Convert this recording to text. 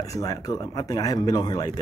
Since I think I haven't been on here like that.